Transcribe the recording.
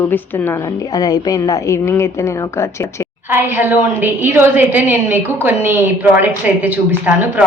చూపిస్తున్నానండి. అది అయిపోయిందా? ఈవినింగ్ అయితే నేను ఒక హాయ్ హలో అండి, ఈ రోజు అయితే నేను మీకు కొన్ని ప్రోడక్ట్స్ అయితే చూపిస్తాను.